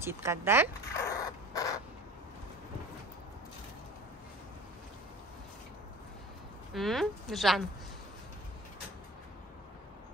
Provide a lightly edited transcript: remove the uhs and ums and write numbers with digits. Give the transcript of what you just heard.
Как, да? Жан.